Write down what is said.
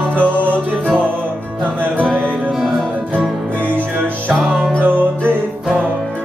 Haut et fort, la merveille de nature. Oui, je chante haut et fort.